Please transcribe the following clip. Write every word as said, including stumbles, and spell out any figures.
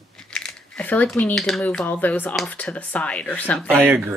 I feel like we need to move all those off to the side or something. I agree.